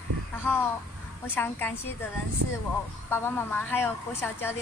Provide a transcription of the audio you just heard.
然后我想感谢的人是我爸爸妈妈，还有国小教练。